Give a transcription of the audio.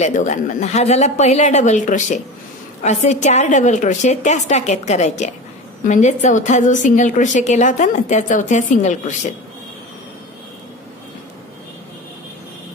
दोघांमधनं. हा झाला पहिला डबल क्रोशे. असे 4 डबल क्रोशे त्याच टाक्यात करायचे आहे. म्हणजे चौथा जो सिंगल क्रोशे केला होता ना त्या चौथ्या सिंगल क्रोशेत.